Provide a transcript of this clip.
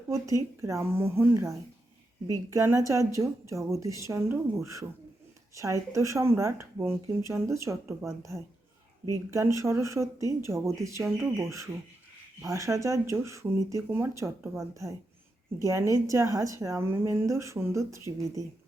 পথিক রামমোহন রায়, বিজ্ঞানাচার্য জগদীশচন্দ্র বসু, সাহিত্য সম্রাট বঙ্কিমচন্দ্র চট্টোপাধ্যায়, বিজ্ঞান সরস্বতী জগদীশচন্দ্র বসু, ভাষাচার্য সুনীতি কুমার চট্টোপাধ্যায়, জ্ঞানের জাহাজ রামেন্দ্র সুন্দর ত্রিবেদী।